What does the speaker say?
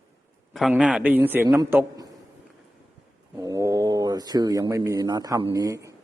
ข้างหน้าได้ยินเสียงน้ำตก โอ้ชื่อยังไม่มีนะถ้ำนี้